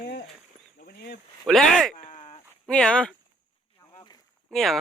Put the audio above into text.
เดี๋ยววันนี้ โอเล่ เงี้ยงเงี้ยง